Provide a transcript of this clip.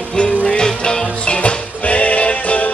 Boorie dance.